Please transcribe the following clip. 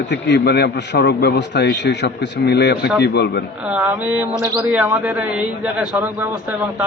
এতে কি মানে আপনার সড়ক ব্যবস্থা এই সেই সবকিছু মিলে আপনি কি বলবেন? আমি মনে করি আমাদের এই জায়গায় সড়ক ব্যবস্থা এবং।